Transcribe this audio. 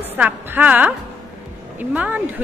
চাফা, ইমান।